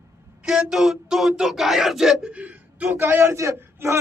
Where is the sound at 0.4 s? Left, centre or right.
Centre.